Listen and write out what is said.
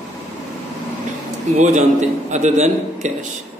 वो जानते हैं other than cash.